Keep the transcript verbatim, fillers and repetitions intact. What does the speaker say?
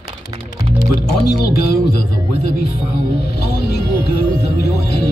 But on you will go, though the weather be foul. On you will go, though your enemy.